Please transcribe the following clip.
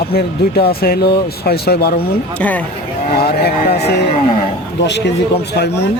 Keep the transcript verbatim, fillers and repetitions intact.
আপনার দুইটা আছে হলো ছয় ছয় বারো মন। হ্যাঁ। আর একটা আছে দশ কেজি কম ছয় মন।